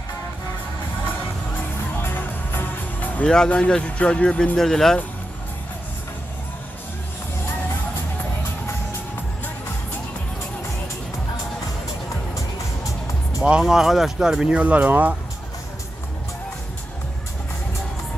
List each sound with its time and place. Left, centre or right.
2.0 s music: left
3.4 s speech: centre
13.4 s speech: centre